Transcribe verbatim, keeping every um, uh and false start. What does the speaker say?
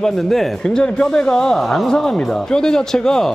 해봤는데 굉장히 뼈대가 앙상합니다. 뼈대 자체가.